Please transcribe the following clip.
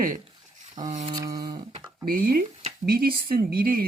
매일 미리 쓴 미래.